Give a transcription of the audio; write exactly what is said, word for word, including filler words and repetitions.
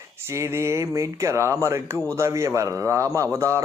சீதையை மீட்க ராமருக்கு உதவியவர். ராம அவதார.